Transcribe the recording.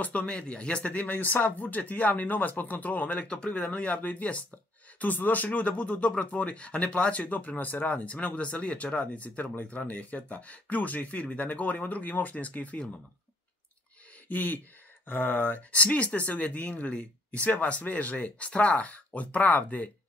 Medija. Jeste da imaju sav budžet i javni novac pod kontrolom, Elektroprivreda 1.200.000.000. Tu su došli ljudi da budu dobrotvori, a ne plaćaju doprinose radnicima. Ne mogu da se liječe radnici termoelektrane i HETA, ključnih firmi, da ne govorimo o drugim opštinskim firmama. I svi ste se ujedinili i sve vas veže strah od pravde.